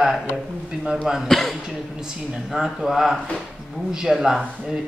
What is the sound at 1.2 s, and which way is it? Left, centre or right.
Speech, centre.